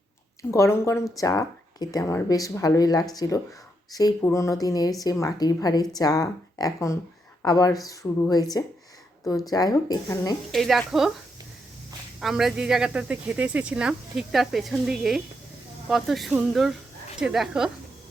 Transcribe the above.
গরম গরম চা খেতে আমার বেশ ভালোই লাগছিল। সেই পুরোনো দিনের সেই মাটির ভাঁড়ের চা এখন আবার শুরু হয়েছে। তো যাই হোক, এখানে এই দেখো আমরা যে জায়গাটাতে খেতে এসেছিলাম ঠিক তার পেছন দিকেই কত সুন্দর দেখো।